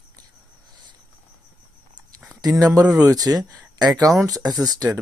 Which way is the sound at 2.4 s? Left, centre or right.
Right.